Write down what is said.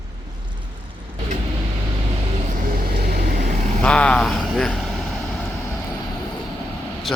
아, 네.